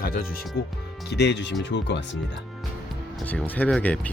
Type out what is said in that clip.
가져주시고 기대해 주시면 좋을 것 같습니다. 지금 새벽에.